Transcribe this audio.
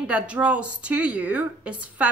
That draws to you is